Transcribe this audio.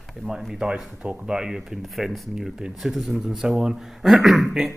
It might be nice to talk about European defence and European citizens and so on.